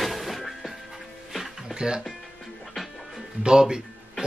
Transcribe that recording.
Okay. Derby.